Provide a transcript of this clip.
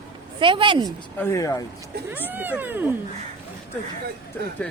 Seven. Yeah. Take.